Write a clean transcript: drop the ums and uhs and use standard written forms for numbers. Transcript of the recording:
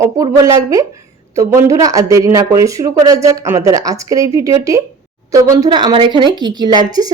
অপূর্ব লাগবে। তো বন্ধুরা, আর দেরি না করে শুরু করা যাক আমাদের আজকের এই ভিডিওটি। তো বন্ধুরা, আমার এখানে কি কি লাগছে।